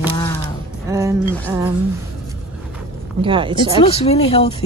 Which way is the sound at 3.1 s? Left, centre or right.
Centre.